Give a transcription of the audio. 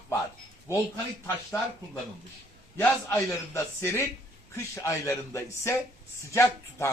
Var. Volkanik taşlar kullanılmış. Yaz aylarında serin, kış aylarında ise sıcak tutan.